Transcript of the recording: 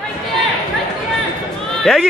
Right there, right there. Come on.